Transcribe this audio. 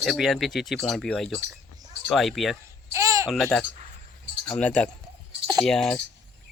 એ પિયાન પી ચીચી પાણી પીવાય જો. તો આઈ પિયાન, અમને તાક, અમને તાક પિયાસ.